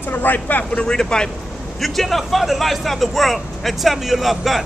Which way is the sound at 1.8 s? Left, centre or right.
Centre.